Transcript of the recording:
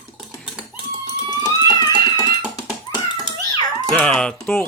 자, 또.